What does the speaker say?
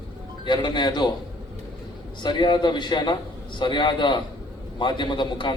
ಎರಡನೆಯದು, ಸರಿಯಾದ ವಿಷಯನ ಸರಿಯಾದ ಮಾಧ್ಯಮದ ಮುಖಾಂತರ.